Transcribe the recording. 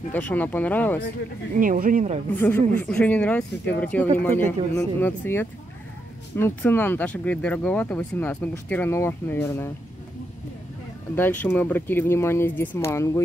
Наташа, она понравилась? Не, уже не нравится. Уже не нравится, ты обратила внимание на цвет. Ну, цена, Наташа говорит, дороговато, 18. Ну, потому что Терранова, наверное. Дальше мы обратили внимание, здесь манго.